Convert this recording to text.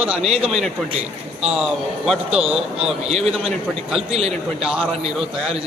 అనేకమైనటువంటి వాటితో ఏ విధమైనటువంటి కల్తీ లేనటువంటి ఆహారాన్ని ఈరోజు తయారు.